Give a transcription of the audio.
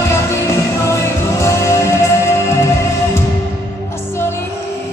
Di noi due.